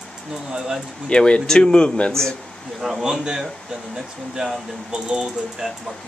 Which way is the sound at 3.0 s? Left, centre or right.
Centre.